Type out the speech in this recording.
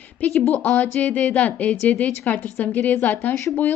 Peki bu ACD'den ECD'yi çıkartırsam geriye zaten şu boyalı